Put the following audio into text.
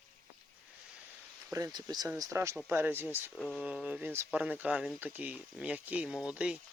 В принципі, це не страшно. Перець він з парника, він такий м'який, молодий.